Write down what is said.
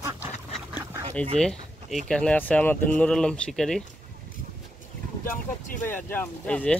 এই যে এইখানে আছে আমাদের নুর আলম শিকারী। জাম খাচ্ছি ভাইয়া, জাম। এই যে।